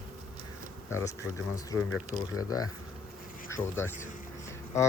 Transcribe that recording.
Зараз продемонструємо, як то виглядає, якщо вдасться. А.